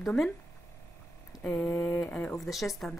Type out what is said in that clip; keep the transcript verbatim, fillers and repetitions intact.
Abdomen of the chest and.